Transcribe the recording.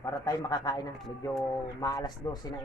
Para tayo makakain na. Medyo maalas 12 na.